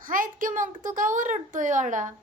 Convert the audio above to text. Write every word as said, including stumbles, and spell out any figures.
आहेत की मग, तू का ओरडतोय एवढा?